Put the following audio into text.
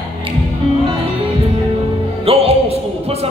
Go old school. Put some.